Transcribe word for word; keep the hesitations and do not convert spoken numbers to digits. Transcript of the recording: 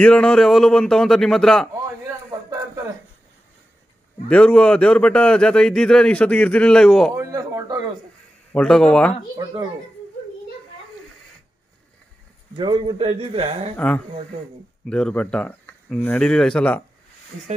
ಈರಣ್ಣವ್ರು ಯಾವಾಗಲೂ ಬಂದು ತಗೊಂತಾರೆ ನಿಮ್ಮ ಹತ್ರ. ದೇವ್ರಿಗೂ ದೇವ್ರ ಬೆಟ್ಟ ಜಾತ್ರೆ ಇದ್ದಿದ್ರೆ ಇಷ್ಟೊತ್ತಿಗೆ ಇರ್ತಿರ್ಲಿಲ್ಲ ಇವು. ಹೊಲ್ಟೋಗವ. ದೇವ್ರ ಗುಟ್ಟ ಇದ್ದಿದ್ರೆ ದೇವ್ರ ಬೆಟ್ಟ ನಡೀಲಿಲ್ಲ ಈ ಸಲ.